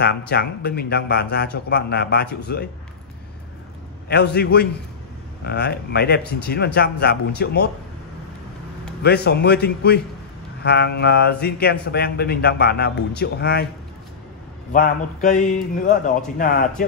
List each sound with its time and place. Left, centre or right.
0.0 s speech: left
4.1 s a man's voice: left
9.0 s a man's voice: left
14.7 s speech: left